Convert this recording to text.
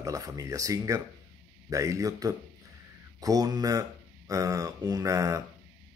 Dalla famiglia Singer, da Elliott, con una